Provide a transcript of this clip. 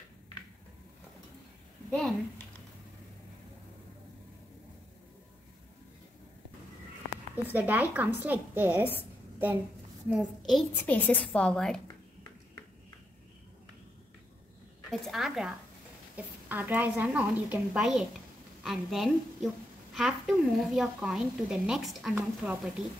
Then, if the die comes like this, then move 8 spaces forward. It's Agra. If Agra is unknown, you can buy it. And then you have to move your coin to the next unknown property.